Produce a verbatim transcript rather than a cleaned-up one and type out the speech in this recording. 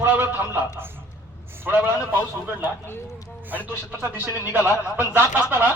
थोडा वेळ थांबला. थोड्या वेळाने पाऊस उघडला आणि तो शेताच्या दिशेने निघाला. पण जात असताना.